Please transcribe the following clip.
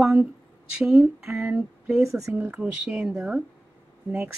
One chain and place a single crochet in the next.